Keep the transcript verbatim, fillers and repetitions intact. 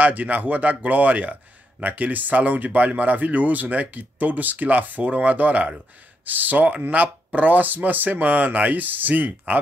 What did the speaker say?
Na Rua da Glória, naquele salão de baile maravilhoso, né, que todos que lá foram adoraram. Só na próxima semana, aí sim, a